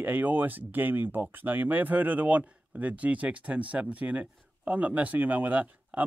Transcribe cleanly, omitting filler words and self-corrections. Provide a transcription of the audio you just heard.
Aorus gaming box. Now you may have heard of the one with the GTX 1070 in it. I'm not messing around with that. I'm